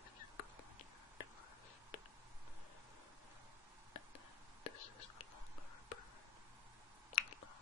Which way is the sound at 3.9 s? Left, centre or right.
Left.